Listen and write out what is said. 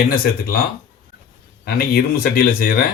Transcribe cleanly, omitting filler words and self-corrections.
எண்ணெய் சேர்த்துக்கலாம். அன்றைக்கி இரும்பு சட்டியில் செய்கிறேன்.